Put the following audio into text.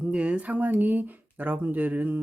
없는 상황이 여러분들은.